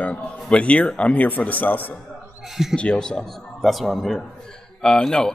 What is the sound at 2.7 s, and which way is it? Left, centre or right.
Speech, centre.